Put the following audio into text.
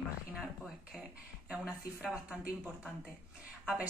Imaginar pues que es una cifra bastante importante. A